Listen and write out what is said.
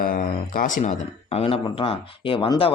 காசிநாதன் அவன் என்ன பண்ணுறான், வந்தால்.